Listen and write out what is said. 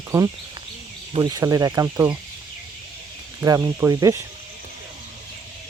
দেখুন বরিশালের একান্ত গ্রামীণ পরিবেশ।